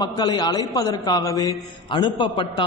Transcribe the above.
மக்களை அழைப்பதற்காகவே அனுப்பப்பட்டார்.